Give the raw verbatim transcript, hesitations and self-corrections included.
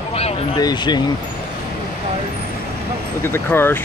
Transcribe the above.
In Beijing. Look at the cars.